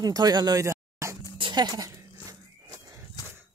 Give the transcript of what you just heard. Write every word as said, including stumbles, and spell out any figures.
Abenteuer, Leute.